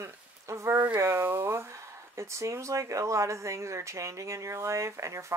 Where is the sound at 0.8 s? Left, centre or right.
Right.